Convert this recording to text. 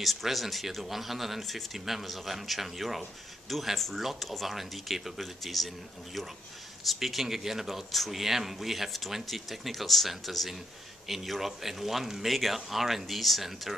Is present here, the 150 members of AmCham Europe do have a lot of R&D capabilities in Europe. Speaking again about 3M, we have 20 technical centers in Europe and one mega R&D center.